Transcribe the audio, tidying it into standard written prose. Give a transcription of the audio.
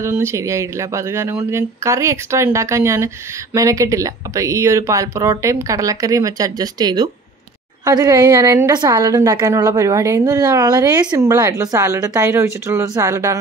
അതൊന്നും ശരിയായിട്ടില്ല. അപ്പോൾ അത് കാരണം കൊണ്ട് ഞാൻ കറി എക്സ്ട്രാ ഉണ്ടാക്കാൻ ഞാൻ മെനക്കെട്ടില്ല. അപ്പോൾ ഈ ഒരു പാൽ പൊറോട്ടയും കടലക്കറിയും വെച്ച് അഡ്ജസ്റ്റ് ചെയ്തു. അത് കഴിഞ്ഞ് ഞാൻ എന്റെ സാലഡ് ഉണ്ടാക്കാനുള്ള പരിപാടി. ഇന്നൊരു വളരെ സിമ്പിളായിട്ടുള്ള സാലഡ്, തൈര് ഒഴിച്ചിട്ടുള്ളൊരു സാലഡാണ്.